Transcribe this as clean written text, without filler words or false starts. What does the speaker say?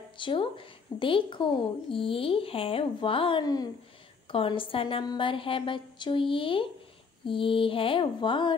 बच्चों देखो, ये है 1। कौन सा नंबर है बच्चों ये? ये है 1।